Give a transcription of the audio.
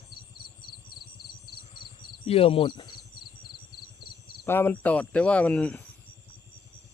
เหยื่อหมด ปลามันตอดแต่ว่ามัน